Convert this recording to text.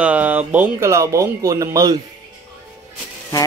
4 cái loa 4 côn 50.